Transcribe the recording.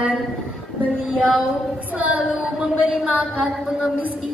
Beliau selalu memberi makan pengemis.